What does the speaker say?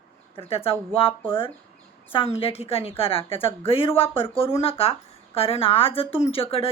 तर त्याचा वापर चांगल्या ठिकाणी करा, त्याचा गैरवापर करू नका. कारण आज तुमच्याकडं.